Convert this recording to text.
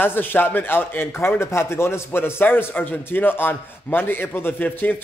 Mazda Chapman out in Carmen de Patagones, Buenos Aires, Argentina on Monday, April the 15th,